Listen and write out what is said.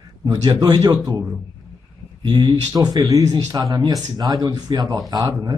No dia 2 de outubro. E estou feliz em estar na minha cidade, onde fui adotado, né?